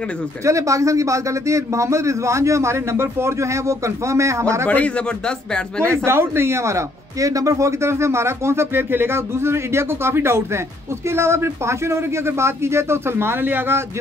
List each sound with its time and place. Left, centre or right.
0.5 s speech: right
4.6 s speech: centre
6.0 s speech: right